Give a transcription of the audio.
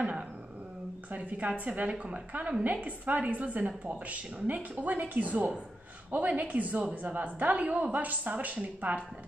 Klarifikacija velikom arkanom, neke stvari izlaze na površinu. Ovo je neki zov. Ovo je neki zov za vas. Da li je ovo vaš savršeni partner?